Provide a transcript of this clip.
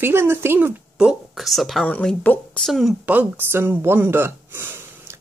Feeling the theme of books, apparently. Books and bugs and wonder.